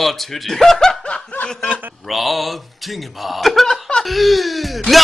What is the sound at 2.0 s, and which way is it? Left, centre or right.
Speech, centre.